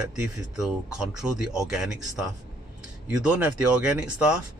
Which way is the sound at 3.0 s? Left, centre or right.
Centre.